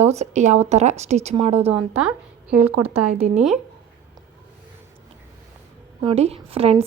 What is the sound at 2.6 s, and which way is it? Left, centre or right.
Speech, right.